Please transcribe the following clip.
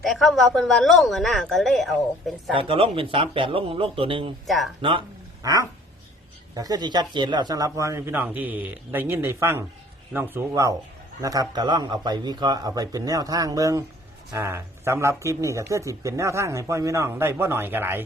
แต่คำว่าเพิ่นว่าลงอะนะก็เลยเอาเป็น แต่ สาม ก็ลงเป็น38ลงตัวหนึ่ง จ้ะ เนาะเอาก็คือที่ชัดเจนแล้วสำหรับพ่อแม่พี่น้องที่ได้ยินได้ฟังน้องสูเว้านะครับก็ลองเอาไปวิเคราะห์เอาไปเป็นแนวทางเบิ่งสำหรับคลิปนี้ก็คือสิเป็นแนวทางให้พ่อแม่พี่น้องได้บ่หน่อยก็หลาย